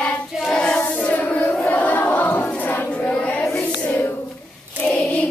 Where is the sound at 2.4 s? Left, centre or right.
Left.